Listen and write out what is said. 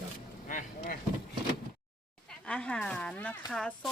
อาหารนะคะ